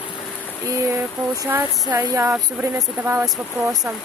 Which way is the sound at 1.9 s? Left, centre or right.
Right.